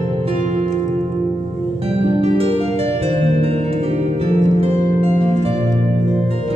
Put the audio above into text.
(no speech)